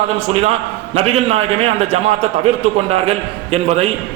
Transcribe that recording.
சொல்லிதான் நபிகள் நாயகமே அந்த ஜமாத்தை தவிர்த்து கொண்டார்கள் என்பதை.